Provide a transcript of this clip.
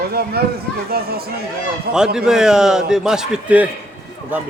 Hocam neredeyse ceza sahasına gidiyor. Hadi be ya. Hadi maç bitti. Buradan bir